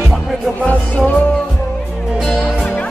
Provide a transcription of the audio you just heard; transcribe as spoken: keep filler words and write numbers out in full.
Rock me to my soul.